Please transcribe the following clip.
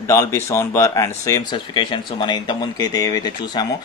Dolby sound bar and same specifications మనం ఇంత ముందుకైతే ఏవైతే చూసామో.